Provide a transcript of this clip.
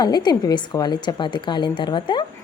మళ్ళీ తెంపి వేసుకోవాలి. చపాతీ కాలిన తర్వాత.